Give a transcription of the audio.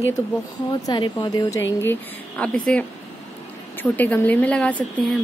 तो बहुत सारे पौधे हो जाएंगे। आप इसे छोटे गमले में लगा सकते हैं।